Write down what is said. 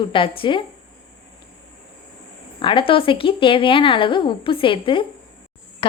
விட்டாச்சு. அடை தோசைக்கு தேவையான அளவு உப்பு சேர்த்து.